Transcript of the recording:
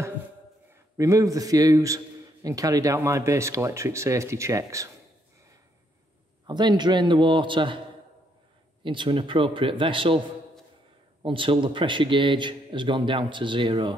Removed the fuse and carried out my basic electric safety checks. I've then drained the water into an appropriate vessel until the pressure gauge has gone down to zero.